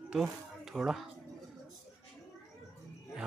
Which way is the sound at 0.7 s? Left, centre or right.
Centre.